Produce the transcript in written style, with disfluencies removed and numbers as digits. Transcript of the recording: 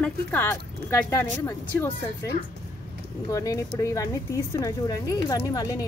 మనకి గడ్డ అనేది మంచిగా వస్తుంది ఫ్రెండ్స్. ఇంకో నేను ఇప్పుడు ఇవన్నీ తీస్తున్నా చూడండి. ఇవన్నీ మళ్ళీ నేను